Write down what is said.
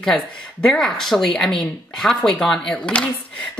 Because they're actually, I mean, halfway gone at least.